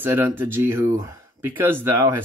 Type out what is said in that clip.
Said unto Jehu, Because thou hast